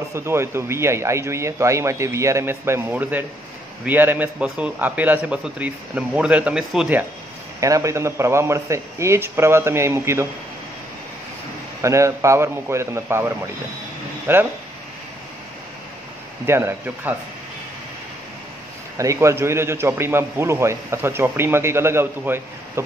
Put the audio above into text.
શોધવો હોય તો વીઆઈ, આઈ જોઈએ તો આઈ માટે VRMS by mod Z. VRMS 200 આપેલા છે, 230, અને મોડ ઝેડ તમે શોધ્યા, એના પછી તમને પ્રવાહ મળશે. એ જ પ્રવાહ તમે અહીં મૂકી દો અને પાવર મૂકો એટલે તમને પાવર મળી જાય, બરાબર? ધ્યાન રાખજો ખાસ. અને એકવાર જોઈ લેજો, ચોપડીમાં ભૂલ હોય અથવા ચોપડીમાં કંઈક અલગ આવતું હોય તો.